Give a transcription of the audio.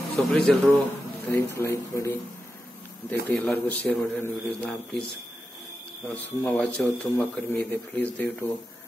So please ಎಲ್ಲರೂ ದಯವಿಟ್ಟು like ಮಾಡಿ, ದಯವಿಟ್ಟು ಎಲ್ಲರಿಗೂ ಶೇರ್ ಮಾಡಿ ನನ್ನ ವೀಡಿಯೋಸ್ನ. ಪ್ಲೀಸ್, ತುಂಬ ವಾಚ್ ತುಂಬ ಕಡಿಮೆ ಇದೆ, ಪ್ಲೀಸ್ ದಯವಿಟ್ಟು.